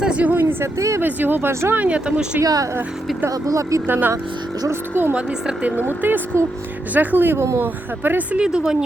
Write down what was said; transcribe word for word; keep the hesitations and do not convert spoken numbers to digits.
Це з його ініціативи, з його бажання, тому що я е, підда- була піддана жорсткому адміністративному тиску, жахливому переслідуванню.